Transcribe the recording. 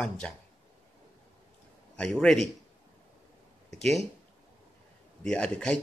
Panjang. Are you ready? Okay. Dia ada kaitan.